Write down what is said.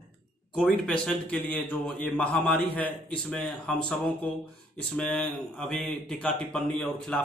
Covid patient के लिए जो ये महामारी है, इसमें हम सबों को इसमें अभी टीका टिप्पणी और खिलाफ।